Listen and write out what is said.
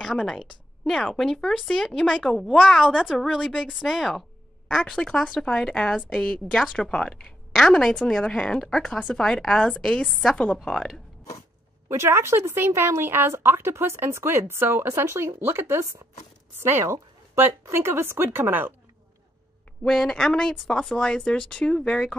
Ammonite. Now, when you first see it, you might go, wow, that's a really big snail. Actually classified as a gastropod. Ammonites, on the other hand, are classified as a cephalopod, which are actually the same family as octopus and squid. So essentially, look at this snail, but think of a squid coming out. When ammonites fossilize, there's two very